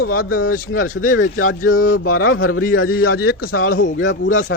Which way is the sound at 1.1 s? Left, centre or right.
Left.